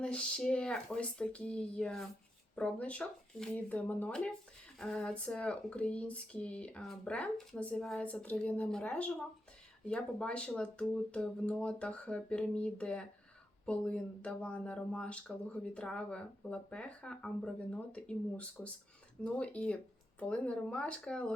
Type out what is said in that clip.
Ще ось такий пробничок від Манолі. Це український бренд, називається "Трав'яне мереживо". Я побачила тут в нотах піраміди полин, давана, ромашка, лугові трави, лапеха, амброві ноти і мускус. Ну і полин, ромашка,